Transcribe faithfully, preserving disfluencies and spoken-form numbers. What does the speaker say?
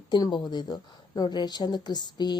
ತಿನ್ಬಹುದು ಇದು. ನೋಡ್ರಿ, ಎಷ್ಟು ಚಂದ ಕ್ರಿಸ್ಪಿ.